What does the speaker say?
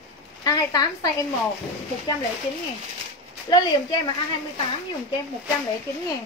A28 size M 109 ngàn. Lên liền cho em mà A28 dùng cho em 109 ngàn.